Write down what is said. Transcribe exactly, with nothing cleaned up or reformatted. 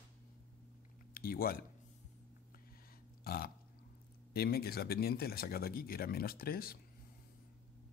Igual a m, que es la pendiente, la he sacado aquí, que era menos tres.